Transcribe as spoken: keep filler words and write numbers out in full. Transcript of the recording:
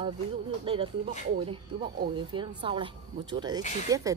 Ví dụ như đây là túi bọc ổi này, túi bọc ổi ở phía đằng sau này, một chút để chi tiết về.